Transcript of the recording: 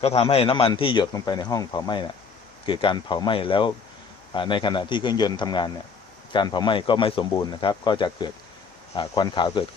ก็ทำให้น้ำมันที่หยดลงไปในห้องเผาไหม้เนี่ยเกิดการเผาไหม้แล้ว ในขณะที่เครื่องยนต์ทำงานเนี่ยการเผาไหม้ก็ไม่สมบูรณ์นะครับ ก็จะเกิด ควันขาวเกิด